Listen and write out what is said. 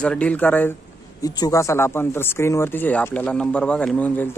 जर डील करायला इच्छुक असाल आपण तर स्क्रीनवरती जे आपल्याला नंबर बघायला मिळून जाईल.